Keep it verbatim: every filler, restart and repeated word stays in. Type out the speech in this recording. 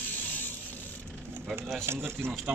Bagă hai să-mi gătim, stau.